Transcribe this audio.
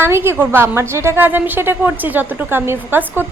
আমি কি করবো, আমার যেটা কাজ আমি সেটা করছি, যতটুকু আমি ফোকাস করতে।